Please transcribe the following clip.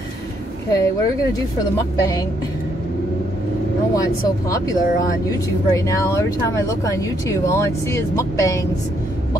Okay, what are we gonna do for the mukbang? I don't know why it's so popular on YouTube right now. Every time I look on YouTube, all I see is mukbangs.